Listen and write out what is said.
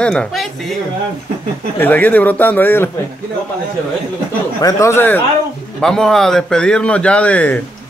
Pues sí. Y seguí disfrutando ahí. Pues entonces, vamos a despedirnos ya de.